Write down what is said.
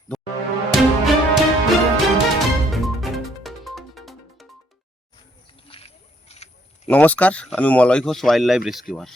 নমস্কার, আমি Malay Ghosh, wild life rescuer.